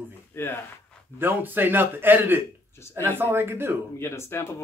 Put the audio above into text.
Yeah. Don't say nothing. Edit it. And that's all they could do. You get a stamp of